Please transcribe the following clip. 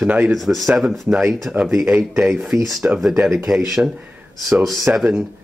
Tonight is the seventh night of the 8-day Feast of the Dedication, so 7